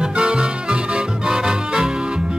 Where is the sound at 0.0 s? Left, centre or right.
Right.